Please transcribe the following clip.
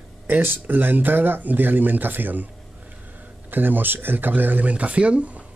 Es la entrada de alimentación. Tenemos el cable de alimentación.